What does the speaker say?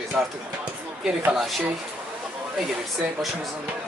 Artık geri kalan şey ne gelirse başımızın.